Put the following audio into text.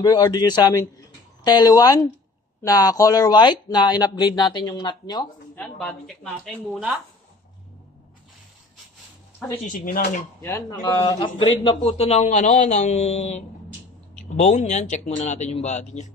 Order nyo sa amin Tele 1 na color white na in-upgrade natin yung nut nyo. Yan, body check natin muna. Ano sisig ni Naning? Yan, naka-upgrade na po ito ng ano, ng bone. Yan, check muna natin yung body niya.